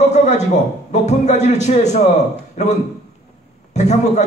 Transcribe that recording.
꺾어가지고 높은 가지를 취해서 여러분 백향목까지.